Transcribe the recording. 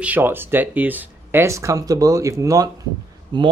Shorts that is as comfortable, if not more.